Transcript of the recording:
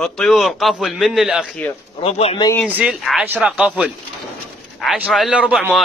الطيور قفل من الأخير، ربع ما ينزل، 10 قفل، 10 الا ربع ما.